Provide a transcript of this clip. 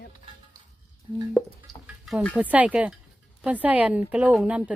เพิ่นใส่ก็เพิ่นใส่อันกระโหลงน้ำตัว